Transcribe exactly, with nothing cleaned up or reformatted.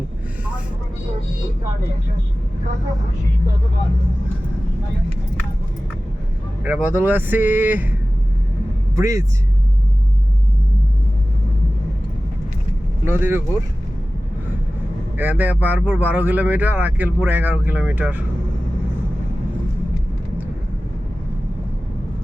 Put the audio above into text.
এটা বদলগাছি ব্রিজ, নদীর উপর। এখান থেকে পাহাড়পুর বারো কিলোমিটার, আক্কেলপুর এগারো কিলোমিটার।